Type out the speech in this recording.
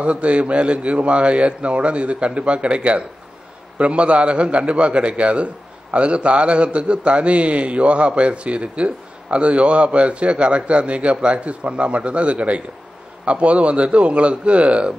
சுவாசத்தை மேலும் கீழுமாக ஏற்றினவுடன் இது கண்டிப்பாக கிடைக்காது. பிரம்மதாரகம் கண்டிப்பாக கிடைக்காது. அதுக்கு தாரகத்துக்கு தனி யோகா பயிற்சி இருக்குது. அந்த யோகா பயிற்சியை கரெக்டாக நீங்கள் ப்ராக்டிஸ் பண்ணால் மட்டும்தான் இது கிடைக்கும். அப்போது வந்துட்டு உங்களுக்கு